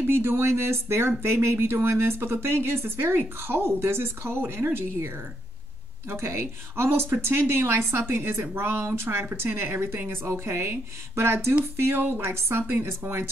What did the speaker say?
Be doing this, they may be doing this, but the thing is, it's very cold. There's this cold energy here. Okay, almost pretending like something isn't wrong, trying to pretend that everything is okay. But I do feel like something is going